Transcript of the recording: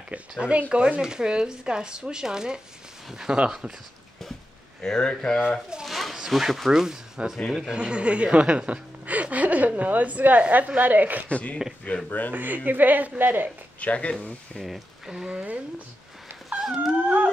I think Gordon approves. It's got a swoosh on it. Erica. Swoosh approved? That's me. I don't know. It's got athletic. See, you got a brand new. You're very athletic. Jacket. Okay. And.